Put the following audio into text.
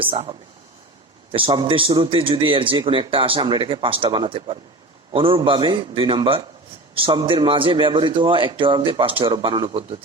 সা হবে। তো শব্দের শুরুতে যদি এর যে কোনো একটা আসে, আমরা এটাকে পাঁচটা বানাতে পারবো। অনুরূপভাবে 2 নম্বর, শব্দের মাঝে ব্যবহৃত হওয়া একটি হরফ দিয়ে পাঁচটি হরফ বানানোর পদ্ধতি।